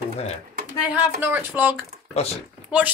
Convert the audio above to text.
All hair. They have Norwich vlog. That's it. Watch.